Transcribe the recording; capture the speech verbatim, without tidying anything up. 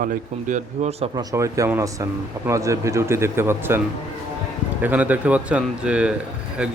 আলাইকুম dear viewers, আপনারা সবাই কেমন আছেন? আপনারা যে ভিডিওটি দেখতে পাচ্ছেন, এখানে দেখতে পাচ্ছেন যে।